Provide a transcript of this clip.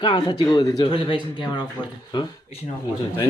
कहाँ साँच्चीको हुन्छ? छोडिदे भाइ, एकछिन क्यामेरा अफ गरिदियो। हँ? एकछिन अफ। हुन्छ।